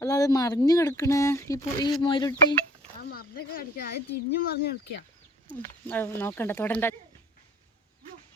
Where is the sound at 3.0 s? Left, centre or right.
Left.